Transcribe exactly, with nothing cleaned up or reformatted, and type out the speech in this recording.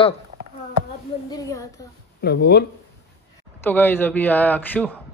हाँ, आप मंदिर गया था। ना बोल। तो गाइस अभी आया अक्षु।